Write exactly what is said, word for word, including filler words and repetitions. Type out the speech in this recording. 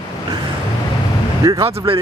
You're contemplating.